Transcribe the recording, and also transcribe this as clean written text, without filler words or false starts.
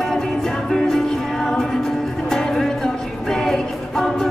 Had me down for the count. Never thought you'd make a